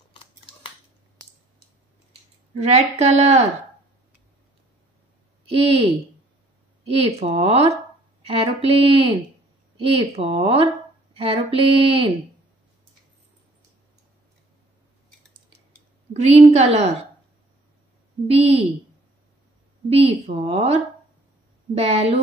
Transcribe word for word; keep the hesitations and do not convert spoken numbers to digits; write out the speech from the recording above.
Red color. A. A for aeroplane. A for aeroplane. Green color. B. B for balloon.